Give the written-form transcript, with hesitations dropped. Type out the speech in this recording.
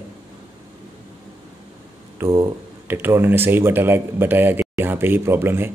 तो tractor owner ने सही बताया कि यहाँ पे ही प्रॉब्लम है।